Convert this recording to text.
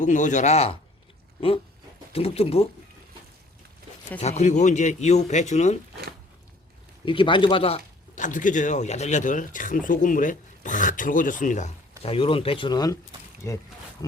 넣어줘라. 어? 듬뿍듬뿍. 자, 그리고 이제 이 배추는 이렇게 만져봐도 딱 느껴져요. 야들야들. 참 소금물에 팍 절거졌습니다. 자, 요런 배추는 이제.